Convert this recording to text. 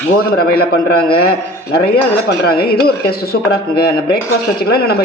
கோதுமை ரவையில் பண்ணுறாங்க, நிறையா இதில் பண்ணுறாங்க. இது ஒரு டேஸ்ட்டு சூப்பராக இருக்குங்க. இந்த பிரேக்ஃபாஸ்ட் வச்சுக்கலாம், இல்லை நம்ம.